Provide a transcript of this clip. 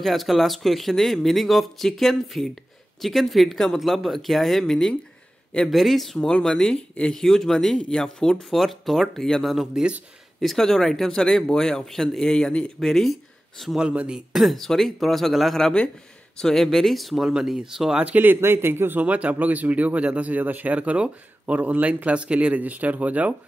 आज का last question है meaning of chicken feed. Chicken feed का मतलब क्या है meaning? A very small money, a huge money या food for thought या none of this. इसका जो राइट आंसर है वो है ऑप्शन ए, यानी very small money. Sorry, थोड़ा सा गला खराब है। So a very small money. So आज के लिए इतना ही। Thank you so much. आप लोग इस वीडियो को ज़्यादा से ज़्यादा शेयर करो और ऑनलाइन क्लास के लिए रजिस्टर हो जाओ।